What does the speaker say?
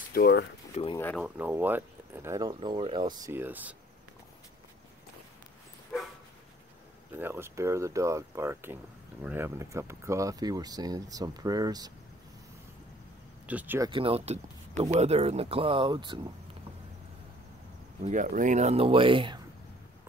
Door doing I don't know what, and I don't know where Elsie is. And that was Bear the dog barking. And we're having a cup of coffee, we're saying some prayers. Just checking out the weather and the clouds, and we got rain on the way.